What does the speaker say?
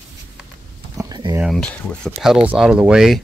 And with the pedals out of the way,